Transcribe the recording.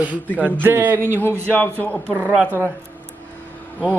Де він його взяв, цього оператора? О.